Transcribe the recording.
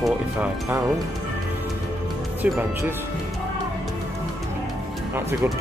£45. Two benches. That's a good